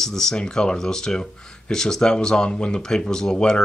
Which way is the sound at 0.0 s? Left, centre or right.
Centre.